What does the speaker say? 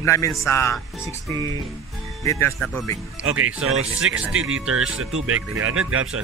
Namin sa 60 liters na tubig. Okay, so 60 liters na tubig, 300 grams.